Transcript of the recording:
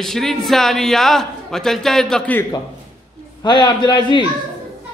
20 ثانية وتنتهي الدقيقة. هيا يا عبد العزيز.